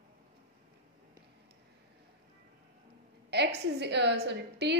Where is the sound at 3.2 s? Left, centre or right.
Right.